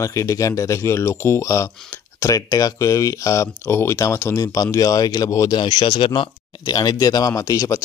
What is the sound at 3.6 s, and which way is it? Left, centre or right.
Speech, left.